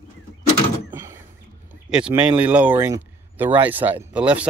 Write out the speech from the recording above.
It's mainly lowering the right side. The left